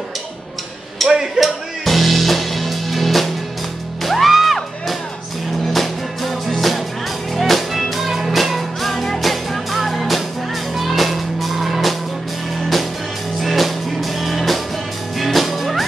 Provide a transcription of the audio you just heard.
Wait, you can't leave.